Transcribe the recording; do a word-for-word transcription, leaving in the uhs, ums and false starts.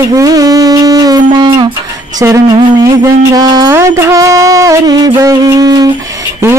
हे माँ, चरणों में गंगा धार बहे।